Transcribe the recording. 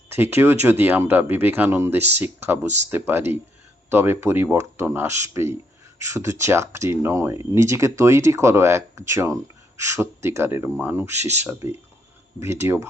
থেকেও যদি আমরা বিবেকানন্দের শিক্ষা বুঝতে পারি, তবে পরিবর্তন আসবেই। শুধু চাকরি নয়, নিজেকে তৈরি করো একজন সত্যিকারের মানুষ হিসাবে। ভিডিও।